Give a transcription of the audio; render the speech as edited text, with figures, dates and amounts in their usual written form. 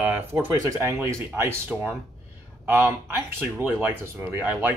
426 Ang Lee's The Ice Storm. I actually really like this movie. I like